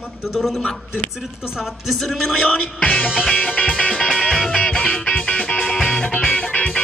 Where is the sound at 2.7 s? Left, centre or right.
Left.